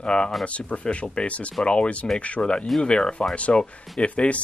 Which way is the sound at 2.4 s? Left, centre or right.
Left.